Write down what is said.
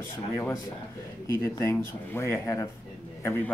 Surrealist. He did things way ahead of everybody.